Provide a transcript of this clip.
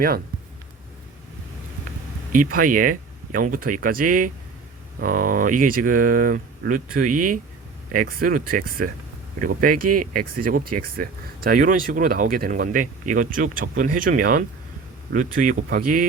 2파이에 0부터 2까지 이게 지금 루트 2 x 루트 x 그리고 빼기 x제곱 dx. 자, 이런 식으로 나오게 되는 건데 이거 쭉 적분해주면 루트 2 곱하기.